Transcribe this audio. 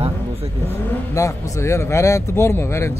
Naqd bo'lsa kelishadi. Naqd bo'lsa, yana varianti bormi? Variant.